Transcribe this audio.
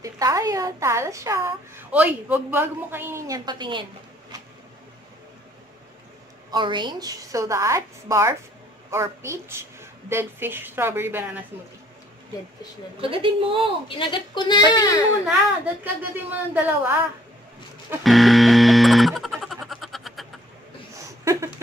Tayo, talo siya. Oy, wag bago mo kainin yan, patingin. Orange, so that's barf or peach, dead fish, strawberry, banana smoothie. Dead fish na naman. Kagatin mo! Kinagat ko na! Patingin muna! Dad, kagatin mo ng dalawa.